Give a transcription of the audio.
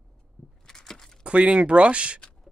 Cleaning brush.